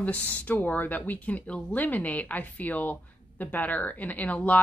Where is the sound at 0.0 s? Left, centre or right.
Left.